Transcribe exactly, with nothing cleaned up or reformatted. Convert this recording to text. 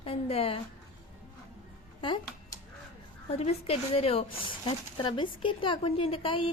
എന്താ? ഏ, ഒരു ബിസ്ക്കറ്റ് തരുമോ? എത്ര ബിസ്ക്കറ്റാ കുഞ്ഞിന്റെ കയ്യിൽ?